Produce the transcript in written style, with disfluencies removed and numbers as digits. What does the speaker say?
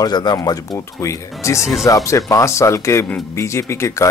और ज्यादा मजबूत हुई है। जिस हिसाब से 5 साल के बीजेपी के।